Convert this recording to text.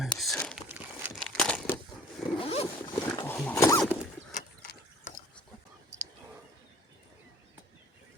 Погнали.